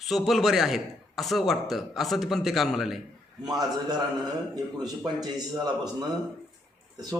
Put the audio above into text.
सोपल बरे आहेत असं वाटतं, असं ते पण ते काल म्हणाले. माझं घराणं 1985 सालापासून.